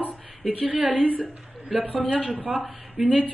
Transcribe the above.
et qui réalise, la première je crois, une étude.